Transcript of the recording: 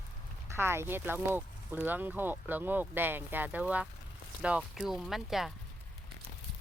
ขายเห็ดละโงกเหลืองโหละโงกแดงจ้ะแต่ว่า ดอกจูมมันจ้ะ